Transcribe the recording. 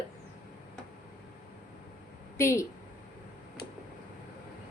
T.